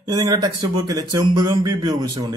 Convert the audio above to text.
ഇനി നിങ്ങളുടെ ടെക്സ്റ്റ് ബുക്കിൽ ചെമ്പ് കമ്പി ഉപയോഗിച്ചുകൊണ്ട്